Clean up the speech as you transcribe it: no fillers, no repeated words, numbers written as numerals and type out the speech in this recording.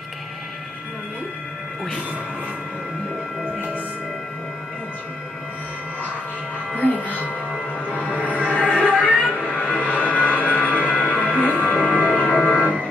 Norman? Uy. Please. Burning up. Norman?